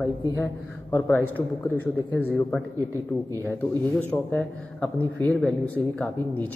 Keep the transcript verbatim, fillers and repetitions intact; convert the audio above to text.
की है और price to book ratio देखें zero point eighty two की है। तो ये जो स्टॉक है अपनी फेयर वैल्यू से भी काफ़ी नीचे।